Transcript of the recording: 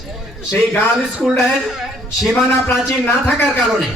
সেই গার্লস স্কুলটার সীমানা প্রাচীর না থাকার কারণে।